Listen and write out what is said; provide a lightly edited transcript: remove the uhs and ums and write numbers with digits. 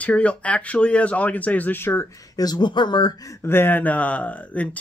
actually is. All I can say is this shirt is warmer than